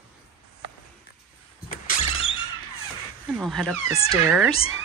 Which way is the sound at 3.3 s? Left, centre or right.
Centre.